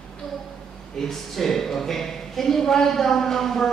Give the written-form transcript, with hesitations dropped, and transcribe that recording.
2. It's 2, okay. Can you write down number